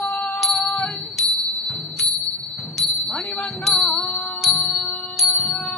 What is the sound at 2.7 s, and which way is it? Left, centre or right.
Music, centre.